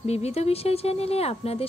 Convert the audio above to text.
বিবিধ বিষয় চ্যানেলে আপনাদের।